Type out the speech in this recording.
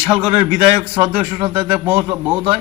বিশালগড়ের বিধায়ক শ্রদ্ধেয় সুশান্ত দেব মহোদয়।